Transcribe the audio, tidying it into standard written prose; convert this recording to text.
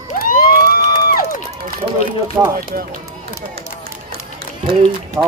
Olivia Cox. Paige.